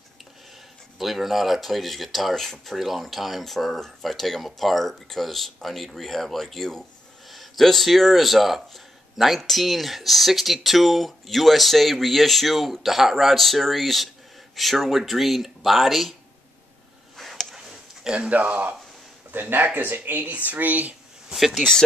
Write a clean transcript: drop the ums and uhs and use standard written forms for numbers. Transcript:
Believe it or not, I played these guitars for a pretty long time for if I take them apart, because I need rehab like you. This here is a 1962 USA reissue, the Hot Rod Series Sherwood Green body. And the neck is an 8356.